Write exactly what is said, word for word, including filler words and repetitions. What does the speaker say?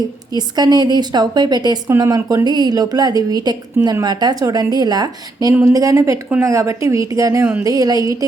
ఇసుక అనేది స్టవ్ పై పెట్టేసుకున్నాం అనుకోండి, ఈ లోపల అది వీటెక్కుతుందనమాట. చూడండి, ఇలా నేను ముందుగానే పెట్టుకున్నా కాబట్టి వీటిగానే ఉంది. ఇలా వీటి.